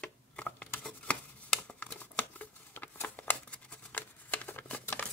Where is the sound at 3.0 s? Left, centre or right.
Left.